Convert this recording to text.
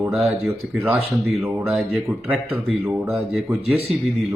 ہے، جے اوتھے کوئی راشن دی لوڑ ہے، جے کوئی ٹریکٹر دی لوڑ ہے، جے کوئی جے سی بی دی۔